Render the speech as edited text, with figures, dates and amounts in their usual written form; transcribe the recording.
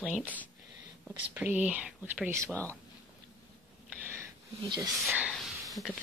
Looks pretty swell. Let me just look at the